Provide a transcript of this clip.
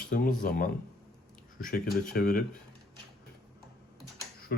Açtığımız zaman şu şekilde çevirip.